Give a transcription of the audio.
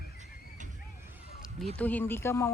Dito hindi ka.